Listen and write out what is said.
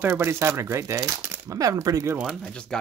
Everybody's having a great day. I'm having a pretty good one. I just got